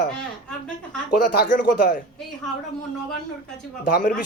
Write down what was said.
হ্যাঁ, আপনাকে হাত কোথায় থাকেন? কোথায়? এই হাওড়া নবান্নর কাছে বাবা। ধামের।